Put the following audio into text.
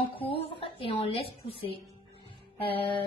On couvre et on laisse pousser.